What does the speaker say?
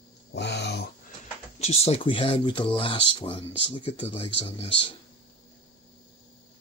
Wow. Just like we had with the last ones. Look at the legs on this.